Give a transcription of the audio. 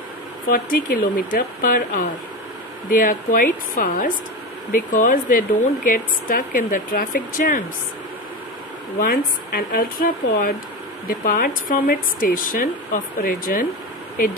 40 km per hour. They are quite fast because they don't get stuck in the traffic jams. Once an ultrapod departs from its station of origin, it